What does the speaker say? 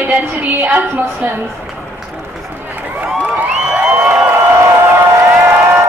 Identity as Muslims.